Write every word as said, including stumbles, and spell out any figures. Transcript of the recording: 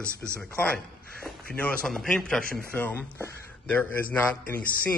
Specific client. If you notice on the paint protection film, there is not any seam.